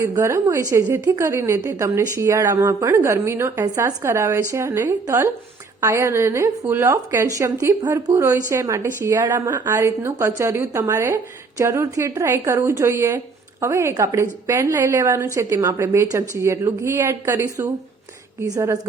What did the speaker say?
ગરમ હોય છે, જેથી કરીને તે તમને શિયાળામાં પણ ગરમીનો અહેસાસ કરાવે છે અને તલ આયર્ન અને ફૂલ ઓફ કેલ્શિયમથી ભરપૂર હોય છે. માટે શિયાળામાં આ રીતનું કચરિયું તમારે જરૂરથી ટ્રાય કરવું જોઈએ. હવે એક આપણે પેન લઈ લેવાનું છે, તેમાં આપણે 2 ચમચી જેટલું ઘી એડ કરીશું. ઘી સરસ.